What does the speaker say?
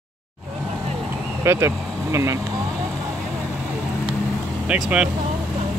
Espérate, una man. Thanks, man.